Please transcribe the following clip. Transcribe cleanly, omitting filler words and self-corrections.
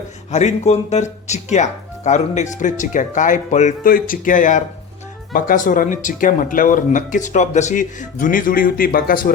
हरिण कोण तर चिक्या, कारुंडे एक्सप्रेस चिक्या. काय पळतोय चिक्या यार. बकासूर आणि चिक्या म्हटल्यावर नक्कीच टॉप. जशी जुनी जुडी होती बकासूर.